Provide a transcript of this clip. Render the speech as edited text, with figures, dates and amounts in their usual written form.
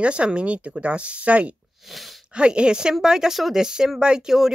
皆さん見に行ってください。はい、専売だそうです。専売協力。